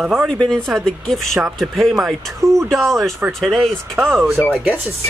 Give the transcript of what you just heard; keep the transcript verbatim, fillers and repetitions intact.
I've already been inside the gift shop to pay my two dollars for today's code. So I guess it's